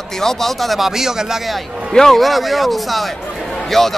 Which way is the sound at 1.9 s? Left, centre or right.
Centre.